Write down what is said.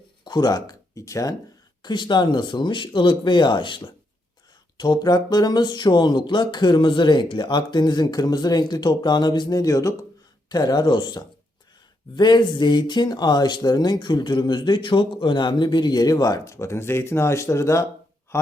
Kurak iken kışlar nasılmış? Ilık ve yağışlı. Topraklarımız çoğunlukla kırmızı renkli. Akdeniz'in kırmızı renkli toprağına biz ne diyorduk? Terra Rossa. Ve zeytin ağaçlarının kültürümüzde çok önemli bir yeri vardır. Bakın zeytin ağaçları da